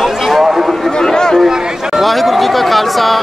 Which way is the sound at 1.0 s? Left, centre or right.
Centre.